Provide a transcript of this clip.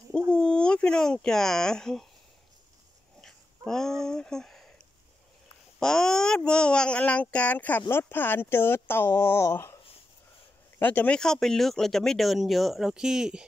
โอ้โห พี่น้องจ๋า ป๊าด ป๊าด เวอร์วังอลังการ ขับรถผ่านเจอต่อ เราจะไม่เข้าไปลึก เราจะไม่เดินเยอะ เราขี้